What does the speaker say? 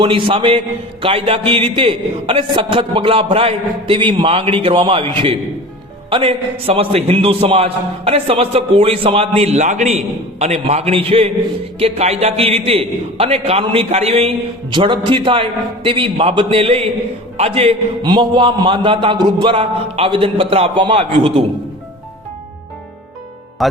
ની સામે કાયદાકીય રીતે અને સખત પગલાં ભરાય તેવી માંગણી કરવામાં આવી છે. અને સમસ્ત હિન્દુ સમાજ અને સમસ્ત કોળી સમાજની લાગણી અને માગણી છે કે કાયદાકીય રીતે અને કાનૂની કાર્યવાહી ઝડપથી થાય તેવી બાબતને લઈ આજે મહુવા માંધાતા ગ્રુપ દ્વારા આવેદનપત્ર આપવામાં આવ્યું હતું.